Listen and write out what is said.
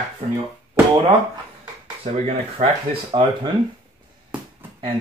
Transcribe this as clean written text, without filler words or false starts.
From your order. So we're going to crack this open and